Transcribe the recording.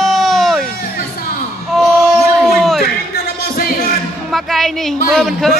យអូយមកកែងនេះមើលមិនឃើញ។